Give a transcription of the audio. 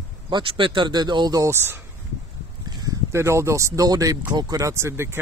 Much better than all those no-name coconuts in the